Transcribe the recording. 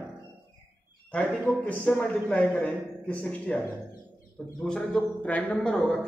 30 को किससे मल्टीप्लाई करें कि 60 आ जाए, तो दूसरा जो प्राइम नंबर होगा।